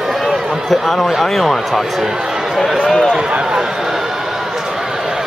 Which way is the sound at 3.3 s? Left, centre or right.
Centre.